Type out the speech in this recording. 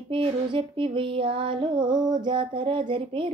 పేరు చెప్పి ఉయ్యాలో జాతర జరిపేరు.